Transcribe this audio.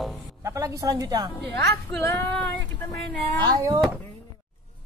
Siapa lagi selanjutnya? Ya aku lah, ayo kita main ya. Ayo.